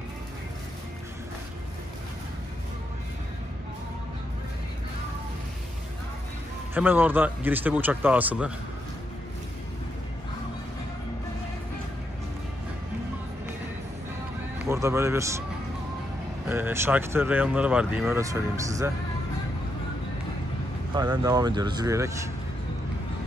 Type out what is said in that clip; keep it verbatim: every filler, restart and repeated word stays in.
Hemen orada girişte bir uçak daha asılı. Burada böyle bir e, şarküteri reyonları var diyeyim, öyle söyleyeyim size. Halen devam ediyoruz yürüyerek.